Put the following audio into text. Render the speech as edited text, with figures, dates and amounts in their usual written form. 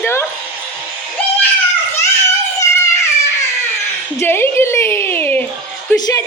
ಜೈ ಗಿಲ್ಲಿ. ಖುಷಿ.